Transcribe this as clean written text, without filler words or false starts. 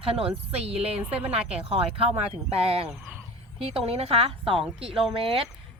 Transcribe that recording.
ถนน 4 เลนเส้นบ้านนาแก่งคอยเข้ามาถึงแปลง ที่ตรงนี้นะคะ 2 กิโลเมตร